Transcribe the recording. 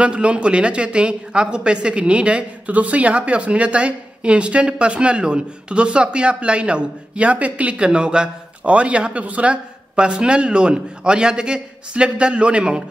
तुरंत लोन को लेना चाहते हैं, आपको पैसे की नीड है, तो दोस्तों यहाँ पे ऑप्शन मिल जाता है instant personal loan. तो दोस्तों आपको यहाँ अप्लाई now यहाँ पे क्लिक करना होगा और यहाँ पे दूसरा पर्सनल लोन और यहाँ देखिए select the loan amount.